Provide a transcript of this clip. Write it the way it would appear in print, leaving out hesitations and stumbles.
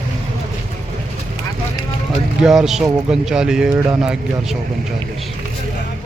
1139 એડાના 1139.